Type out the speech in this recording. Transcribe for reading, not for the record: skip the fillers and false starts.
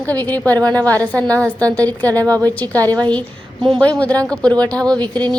विक्री परवाना वारसांना हस्तांतरित करण्याबाबतची कार्यवाही मुंबई मुद्रांक पुरवठा व विक्री.